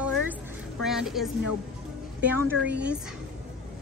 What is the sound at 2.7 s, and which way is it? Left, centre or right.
Speech, centre.